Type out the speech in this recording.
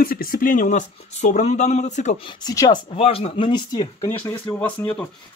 Принципе, сцепление у нас собрано на данный мотоцикл. Сейчас важно нанести, конечно, если у вас нету